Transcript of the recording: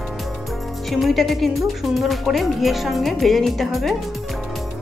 সিমুইটাকে কিন্তু সুন্দর করে ঘিয়ের সঙ্গে ভেজে নিতে হবে।